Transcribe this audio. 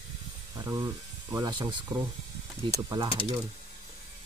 Parang wala siyang screw. Dito pala, ayun.